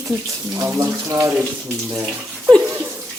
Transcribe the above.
Allah kahretsin be.